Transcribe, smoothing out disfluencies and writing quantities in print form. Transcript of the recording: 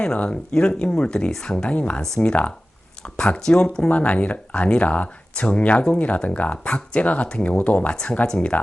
이런 인물들이 상당히 많습니다. 박지원뿐만 아니라 정약용이라든가 박제가 같은 경우도 마찬가지입니다.